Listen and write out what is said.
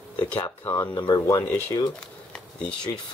The Capcom number 1 issue, the Street